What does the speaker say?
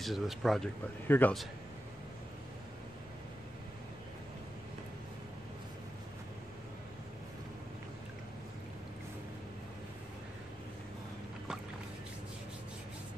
Of this project, but here goes.